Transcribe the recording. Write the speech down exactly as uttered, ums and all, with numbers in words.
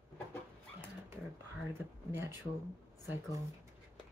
Yeah, they're a part of the natural cycle.